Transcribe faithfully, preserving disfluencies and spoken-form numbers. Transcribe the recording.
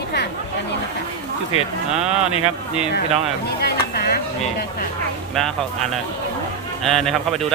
ค่ะอันนี้นะคะ ชื่อเพจอ๋อนี่ครับ นี่พี่น้องอ่ะ อันนี้ได้นะคะ นี่ ได้ค่ะ นะเขาอ่านเลยเออนะครับเข้าไปดู